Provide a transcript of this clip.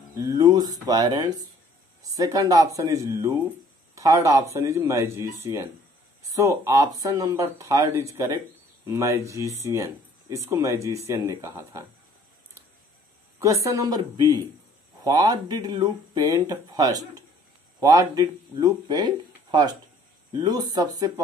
Lou's parents, second option is Lou, third option is magician. So option number third is correct, magician. इसको magician ने कहा था। Question number B, what did Lou paint first? What did Lou paint first? Lou सबसे